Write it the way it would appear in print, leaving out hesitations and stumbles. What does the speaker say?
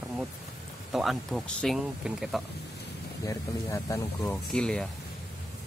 Remote atau unboxing ben ketok biar kelihatan gokil ya.